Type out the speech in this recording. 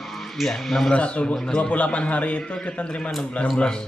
Iya, 16, 28 hari itu kita nerima 16 16.